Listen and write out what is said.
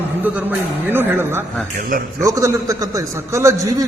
ಹಿಂದೂ ಧರ್ಮ ಏನೂ ಹೇಳಲ್ಲ. ಲೋಕದಲ್ಲಿರ್ತಕ್ಕಂಥ ಸಕಲ ಜೀವಿ.